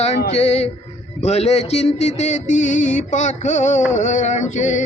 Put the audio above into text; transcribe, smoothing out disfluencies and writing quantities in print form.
भले चिंतिते ती पाखरांचे.